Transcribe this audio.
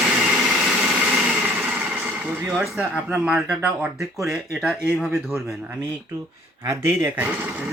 তো ভিউয়ার্স, আপনার মালটাটা অর্ধেক করে এটা এইভাবে ধরবেন। আমি একটু হাত দিয়েই দেখাই।